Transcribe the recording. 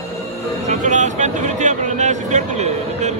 Samt svona spenntur fyrir tímabilinu með þessu Stjörnuliði. Þetta er